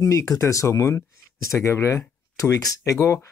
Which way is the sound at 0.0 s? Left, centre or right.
Left.